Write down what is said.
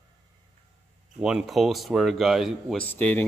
One post where a guy was stating